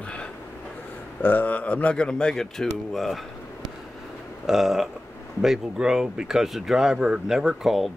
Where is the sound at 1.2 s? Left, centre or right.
Left; by 3.2 s centre.